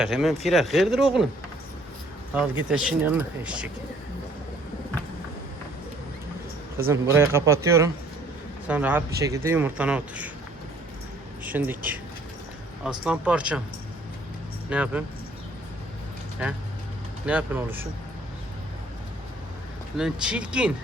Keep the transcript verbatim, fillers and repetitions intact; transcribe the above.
Hemen firar. Hayırdır oğlum? Al git eşin yanına eşek. Kızım burayı kapatıyorum. Sen rahat bir şekilde yumurtana otur. Şimdik. Aslan parçam. Ne yapayım? He? Ne yapıyorsun oluşum? Lan çirkin.